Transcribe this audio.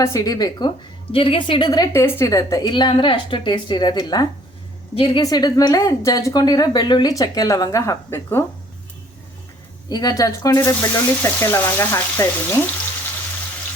ಸಿಡಿಬೇಕು. ಜೀರಿಗೆ ಸಿಡಿದ್ರೆ ಟೇಸ್ಟ್ ಇರುತ್ತೆ, ಇಲ್ಲ ಅಂದರೆ ಅಷ್ಟು ಟೇಸ್ಟ್ ಇರೋದಿಲ್ಲ. ಜೀರಿಗೆ ಸಿಡಿದ್ಮೇಲೆ ಜಜ್ಕೊಂಡಿರೋ ಬೆಳ್ಳುಳ್ಳಿ, ಚಕ್ಕೆ, ಲವಂಗ ಹಾಕಬೇಕು. ಈಗ ಜಜ್ಕೊಂಡಿರೋ ಬೆಳ್ಳುಳ್ಳಿ, ಚಕ್ಕೆ, ಲವಂಗ ಹಾಕ್ತಾ ಇದ್ದೀನಿ.